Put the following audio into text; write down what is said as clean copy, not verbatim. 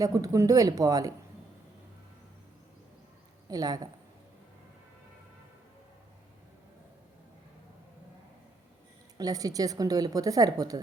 ఇలా కుట్టుకుంటూ వెళ్ళిపోవాలి. ఇలాగా ఇలా స్టిచ్ చేసుకుంటూ వెళ్ళిపోతే సరిపోతుంది.